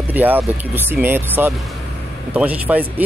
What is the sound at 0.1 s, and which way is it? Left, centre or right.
Speech, centre.